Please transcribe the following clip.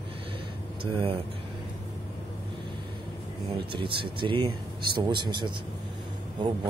Так. 0,33, 180 рублей.